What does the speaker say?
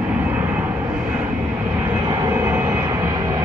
(no speech)